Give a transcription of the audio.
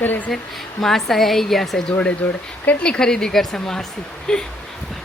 કરે છે. માસા આવી ગયા છે જોડે જોડે. કેટલી ખરીદી કરશે માસી?